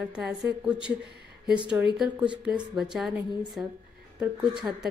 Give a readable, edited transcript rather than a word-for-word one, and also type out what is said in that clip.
था। ऐसे कुछ हिस्टोरिकल कुछ प्लेस बचा नहीं सब, पर कुछ हद तक।